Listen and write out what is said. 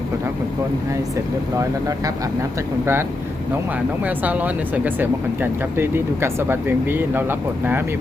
ขนเท้าขนก้นให้เสร็จเรียบร้อยแล้วนะครับอาบน้ำตัดขนร้านน้องหมาน้องแมวซาลอนในสวนเกษตรมอขอนแก่นครับดีดีดูกัดสะบัดเวียงบีเรารับหมดนะมี